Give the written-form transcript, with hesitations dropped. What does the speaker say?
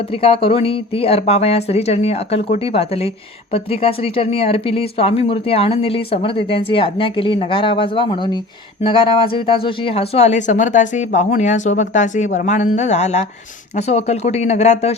पत्रिका करोनी ती अर्पावया श्रीचरणी अक्कलकोटी पातले. पत्रिका श्रीचरणी अर्पिली. स्वामी मूर्ती आनंदिली. समर्थ त्यांची आज्ञा केली नगारा वाजवा म्हणून. नगारा वाजविता जोशी हसू आले समर्थासी. पाहून या स्वभक्तासी परमानंद झाला. असो अक्कलकोटी नगरात.